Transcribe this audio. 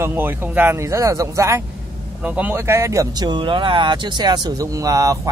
Ngồi không gian thì rất là rộng rãi. Nó có mỗi cái điểm trừ đó là chiếc xe sử dụng khóa.